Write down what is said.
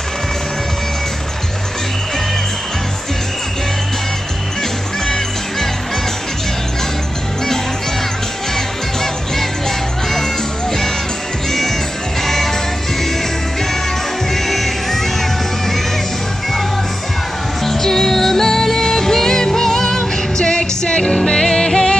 Too many people take second.